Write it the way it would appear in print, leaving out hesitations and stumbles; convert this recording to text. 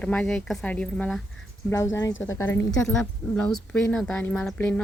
माझ्या एका साडीवर मला ब्लाऊज आणायचा होता, कारण हिच्यातला ब्लाऊज प्लेन होता आणि मला प्लेन.